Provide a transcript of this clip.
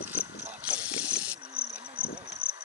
පාත්ත වැටෙනවා ඉතින් දැන් නම් හොඳයි.